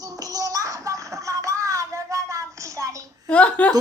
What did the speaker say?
जिंकलेला मग तुम्हाला हरवणार आमची गाडी.